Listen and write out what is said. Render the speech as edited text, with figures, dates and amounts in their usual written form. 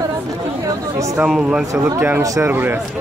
İstanbul'dan çalıp gelmişler buraya.